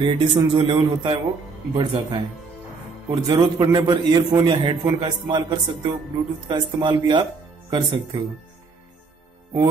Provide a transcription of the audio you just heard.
Radiation जो level होता है वो बढ़ जाता है। और जरूरत पड़ने पर ईयरफोन या हेडफोन का इस्तेमाल कर सकते हो, ब्लूटूथ का इस्तेमाल भी आप कर सकते हो। और।